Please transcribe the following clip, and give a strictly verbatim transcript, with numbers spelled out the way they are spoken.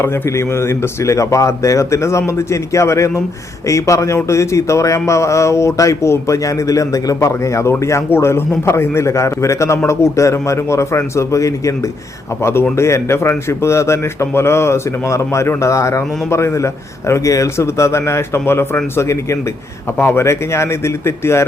പറഞ്ഞ ഫിലിം ഇൻഡസ്ട്രിയിലേക്ക്. അപ്പോൾ അദ്ദേഹത്തിനെ സംബന്ധിച്ച് എനിക്ക് അവരെയൊന്നും ഈ പറഞ്ഞോട്ട് ചീത്ത പറയാൻ വോട്ടായി പോകും ഇപ്പം ഞാൻ ഇതിൽ എന്തെങ്കിലും പറഞ്ഞു കഴിഞ്ഞാൽ. അതുകൊണ്ട് ഞാൻ കൂടുതലൊന്നും പറയുന്നില്ല. കാരണം ഇവരൊക്കെ നമ്മുടെ കൂട്ടുകാരന്മാരും കുറേ ഫ്രണ്ട്സൊക്കെ എനിക്കുണ്ട്. അപ്പോൾ അതുകൊണ്ട് എന്റെ ഫ്രണ്ട്ഷിപ്പ് തന്നെ ഇഷ്ടംപോലെ സിനിമ നടന്മാരും ഉണ്ട്. അത് ആരാണെന്നൊന്നും പറയുന്നില്ല. അത് ഗേൾസ് എടുത്താൽ തന്നെ ഇഷ്ടംപോലെ ഫ്രണ്ട്സൊക്കെ എനിക്കുണ്ട്. അപ്പോൾ അവരെയൊക്കെ ഞാൻ ഇതിൽ തെറ്റുകാരൻ.